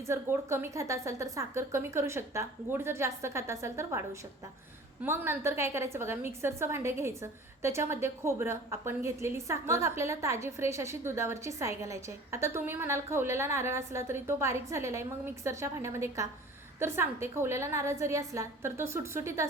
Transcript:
जर गोड कमी खात असाल तर साखर कमी करू शकता, गोड जर जास्त खात असाल तर वाढवू शकता. मग नंतर काय करायचं बघा, मिक्सरचं भांडं घ्यायचं, त्याच्यामध्ये खोबरं, आपण घेतलेली साखर, मग आपल्याला ताजी फ्रेश अशी दुधावरची साय घालायची आहे. आता तुम्ही म्हणाल खवलेला नारळ असला तरी तो बारीक झालेला आहे, मग मिक्सरच्या भांड्यामध्ये का? तर सांगते, खवलेला नारळ जरी असला तर तो सुटसुटीत.